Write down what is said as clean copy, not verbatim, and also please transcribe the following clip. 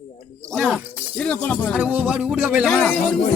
என்ன? இருங்க, போலாம் போலாம். அட, வீட்டுக்கா போயிடலாமா?